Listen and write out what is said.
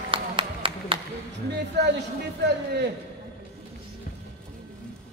준비했어야지, 준비했어야지.